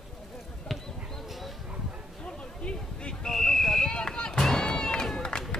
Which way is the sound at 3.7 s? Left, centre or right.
Left.